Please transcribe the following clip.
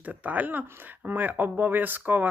Детально. Ми обов'язково.